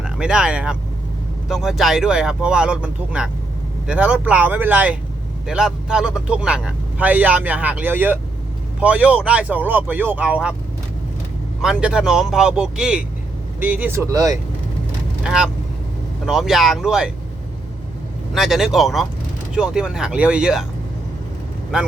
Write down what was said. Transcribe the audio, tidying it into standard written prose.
ไม่ได้นะครับ ต้องเข้าใจด้วยครับ เพราะว่ารถบรรทุกหนัก แต่ถ้ารถเปล่าไม่เป็นไร แต่ถ้ารถบรรทุกหนักอ่ะพยายามอย่าหักเลี้ยวเยอะ พอโยกได้สองรอบก็โยกเอาครับ มันจะถนอมเพลาโบกี้ดีที่สุดเลยนะครับ ถนอมยางด้วย น่าจะนึกออกเนาะช่วงที่มันหักเลี้ยวเยอะๆนั่น